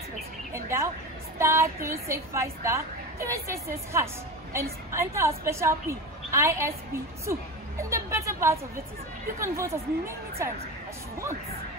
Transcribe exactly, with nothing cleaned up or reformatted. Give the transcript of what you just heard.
And dial star three six five star three six six hash and enter our special PIN I S P two. And the better part of it is you can vote as many times as you want.